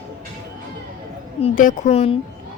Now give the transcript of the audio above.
দেখুন।